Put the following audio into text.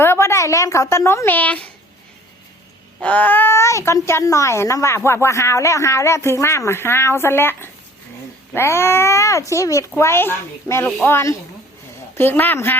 อบ่ได้แล่นเขาตะนมแม่ เอ้ยก่อนจันหน่อยน้ำว่าพวกหาวแล้วหาวแล้วถึงน้ำหาวซะแล้ว แล้วชีวิตควายแม่ลูกอ่อน ถึงน้ำหา